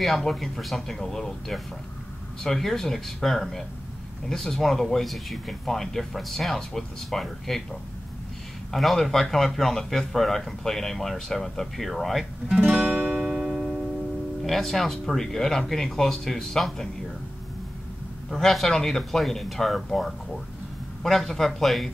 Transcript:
I'm looking for something a little different. So here's an experiment, and this is one of the ways that you can find different sounds with the Spydercapo. I know that if I come up here on the 5th fret, I can play an A minor 7th up here, right? And that sounds pretty good. I'm getting close to something here. Perhaps I don't need to play an entire bar chord. What happens if I play